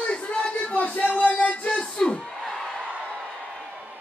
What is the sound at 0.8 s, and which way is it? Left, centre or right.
Music, left.